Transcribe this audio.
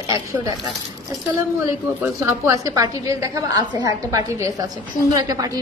100 টাকা। আসসালামু আলাইকুম আপু। আপু আজকে পার্টি ড্রেস দেখাবো? আছে, হ্যাঁ একটা পার্টি ড্রেস আছে, সুন্দর একটা পার্টি।